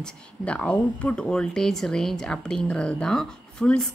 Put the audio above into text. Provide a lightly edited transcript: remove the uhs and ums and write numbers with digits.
இந்த output voltage range அப்படிங்கிறது தான் ஃபுல்.